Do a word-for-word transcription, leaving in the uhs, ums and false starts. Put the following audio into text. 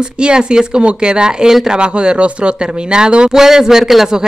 Y así es como queda el trabajo de rostro terminado. Puedes ver que las ojeras